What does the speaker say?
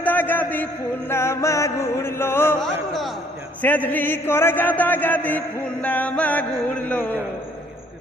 গাদি ফুনা মাগুড়লো, সেজলি কর গাদা গাদি ফুনা মাগুড়লো।